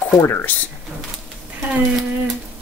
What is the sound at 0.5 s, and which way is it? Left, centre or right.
Speech, left.